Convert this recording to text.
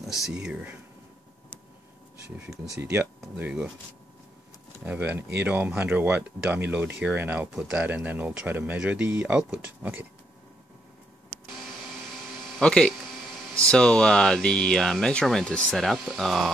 Let's see here. See if you can see it. Yeah, there you go. I have an 8 ohm 100 watt dummy load here, and I'll put that, and then we'll try to measure the output. Okay, so the measurement is set up.